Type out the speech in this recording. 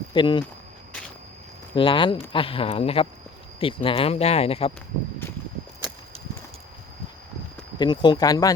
เป็น ร้านอาหารนะครับ ติดน้ำได้นะครับ เป็นโครงการบ้าน